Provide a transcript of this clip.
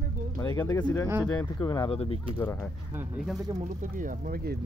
মানে এখান থেকে চিটাগাং, চিটাগাং থেকে ওখানে আড়তে বিক্রি করা হয়। এখান থেকে মূলত কি আপনারা কি